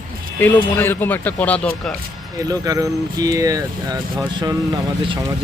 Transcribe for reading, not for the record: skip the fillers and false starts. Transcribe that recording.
এলো মনে এরকম একটা করা দরকার? এলো কারণ কি, ধর্ষণ আমাদের সমাজে।